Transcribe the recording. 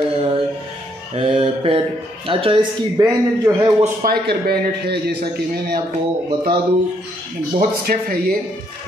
Pad. अच्छा, इसकी बैनेट जो है वो स्पाइकर बैनेट है, जैसा कि मैंने आपको बता दूँ, बहुत स्टिफ है ये।